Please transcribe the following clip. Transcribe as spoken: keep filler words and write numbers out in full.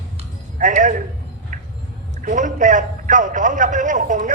ไอ้ศูนย์แปดเก้าสองอย่าไปวงกลม